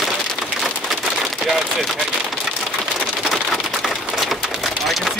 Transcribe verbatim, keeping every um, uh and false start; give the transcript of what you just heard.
Yeah, it's it. Hang on. I can see.